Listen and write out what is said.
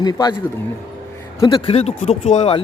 빠지거든요. 근데 그래도 구독, 좋아요, 알림.